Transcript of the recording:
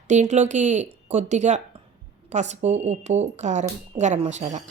దీంట్లోకి కొద్దిగా పసుపు, ఉప్పు, కారం, గరం మసాలా.